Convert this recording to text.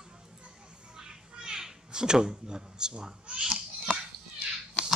ជួយដល់ស្វាង។